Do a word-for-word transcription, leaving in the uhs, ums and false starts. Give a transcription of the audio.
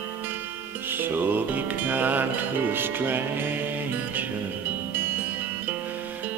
So be kind to a stranger.